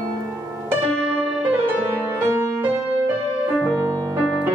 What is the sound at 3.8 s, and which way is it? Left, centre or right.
Music, right.